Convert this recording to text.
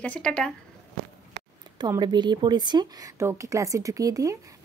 ঠিক আছে, টাটা। তো আমরা বেরিয়ে পড়েছি, তো ওকে ক্লাসে ঢুকিয়ে দিয়ে।